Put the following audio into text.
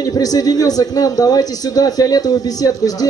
Не присоединился к нам, давайте сюда, в фиолетовую беседку. Здесь.